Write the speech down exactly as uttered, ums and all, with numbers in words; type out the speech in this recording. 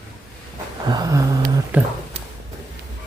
อ่าเด้อ